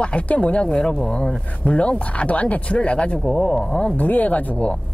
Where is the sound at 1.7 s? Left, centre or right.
Left.